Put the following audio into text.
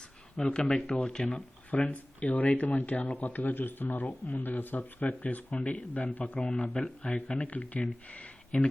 Welcome back to our channel. Friends, ఎవరైతే మన channel కొత్తగా చూస్తున్నారో ముందుగా సబ్స్క్రైబ్ చేసుకోండి. దాని పక్కన ఉన్న బెల్ ఐకాన్ని క్లిక్ చేయండి.